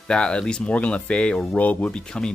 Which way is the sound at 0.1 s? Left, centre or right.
Centre.